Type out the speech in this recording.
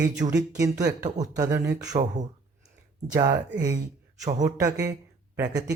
এই জুরিখ কিন্তু একটা অত্যাধুনিক শহর, যা এই শহরটাকে প্রাকৃতিক।